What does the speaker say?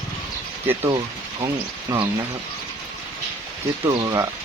เจโตของน้องนะครับ เจโตก็